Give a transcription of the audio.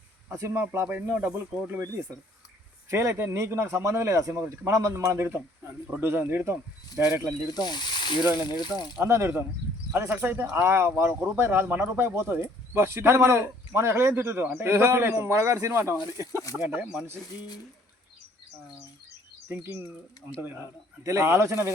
ఆ cinema flop ఎన్నో డబ్బులు కోట్లు పెట్టి తీస్తారు. ఫెయిల్ అయితే నీకు నాకు సంబంధం లేదు ఆ సినిమా గురించి. మనం మనం తిడతాం, ప్రొడ్యూసర్ని తిడతాం, డైరెక్టర్ని తిడతాం, హీరోయిన్ని తిడతాం, అందరిని తిడతాం. అదే సక్సెస్ అయితే వాడు ఒక రూపాయి రాదు, మన రూపాయి పోతుంది. కానీ మనం మనం ఎక్కడ ఏం తిట్టుతాం అంటే ఎంతో feel అవుతాం. మనగారి సినిమా అంటాం అది. ఎందుకంటే మనిషికి థింకింగ్ ఉంటుంది కదా, అంతేలే. ఆ ఆలోచన.